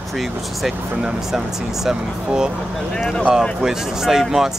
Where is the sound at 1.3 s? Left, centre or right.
Centre.